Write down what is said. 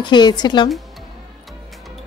খেয়েছিলাম।